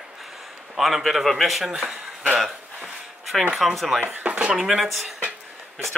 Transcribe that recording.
On a bit of a mission. The train comes in like 20 minutes. We still